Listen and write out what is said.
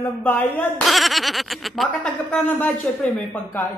Ng bayad. Makatanggap ka ng bayad, syempre may pagkain.